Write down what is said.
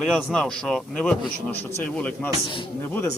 Я знав, що не виключено, що цей вулик нас не буде.